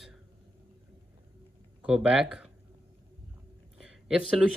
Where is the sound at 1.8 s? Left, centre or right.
Centre.